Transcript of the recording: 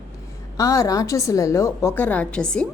ఆ రాక్షసులలో ఒక రాక్షసి.